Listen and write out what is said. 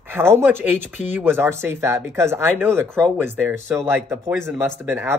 How much HP was our safe at? Because I know the crow was there, so like the poison must have been